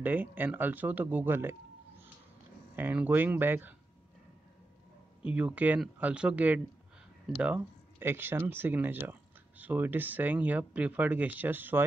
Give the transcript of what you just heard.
Day and also the Google Day. And going back, you can also get the action signature. So it is saying here preferred gesture swipe.